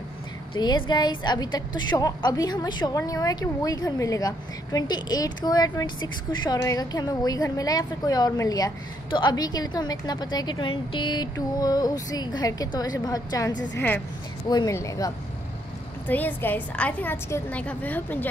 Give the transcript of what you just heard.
तो yes guys, अभी तक तो श्योर, अभी हमें श्योर नहीं हुआ है कि वही घर मिलेगा। 28 को या 26 को श्योर होएगा कि हमें वही घर मिला या फिर कोई और मिल गया। तो अभी के लिए तो हमें इतना पता है कि 22 उसी घर के तो ऐसे बहुत चांसेस हैं वही मिलने का। तो yes guys, I think आज के इतना ही काफ़ी। Hope enjoy.